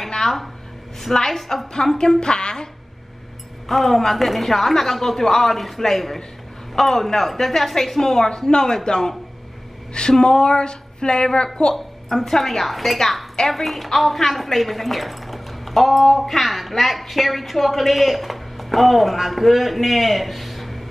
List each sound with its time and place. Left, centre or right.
1.1 s a woman's voice: centre
2.0 s speech: left
3.6 s a woman's voice: centre
8.0 s a woman's voice: centre
10.2 s speech: left
12.2 s speech: centre